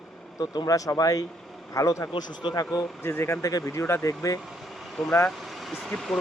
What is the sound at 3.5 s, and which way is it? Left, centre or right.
Speech, left.